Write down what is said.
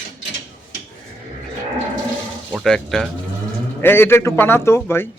ওটা একটা। এটা একটু পানা তো ভাই।